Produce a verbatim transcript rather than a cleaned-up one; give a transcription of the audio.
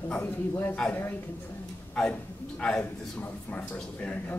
Believe he was I- very concerned. I, I, this is my, my first hearing.